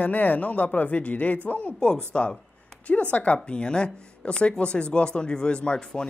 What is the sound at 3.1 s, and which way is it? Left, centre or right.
Speech, left.